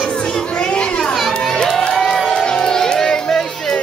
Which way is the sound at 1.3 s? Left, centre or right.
Centre.